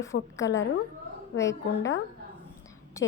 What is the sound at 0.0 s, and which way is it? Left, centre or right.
Speech, centre.